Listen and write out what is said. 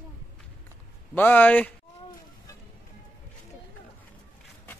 Bye.